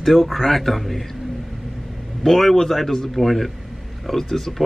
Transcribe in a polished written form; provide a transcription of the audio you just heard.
Still cracked on me. Boy, was I disappointed. I was disappointed.